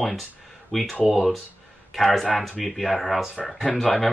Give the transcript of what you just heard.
Point, we told Cara's aunt we'd be at her house for her. And I remember.